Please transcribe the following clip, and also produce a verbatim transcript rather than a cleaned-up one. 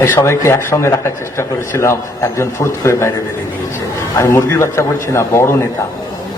এই সবাইকে একসঙ্গে রাখার চেষ্টা করেছিলাম, একজন ফুরুত করে বাইরে বেরিয়ে গিয়েছে। আমি মুরগির বাচ্চা বলছি না, বড় নেতা।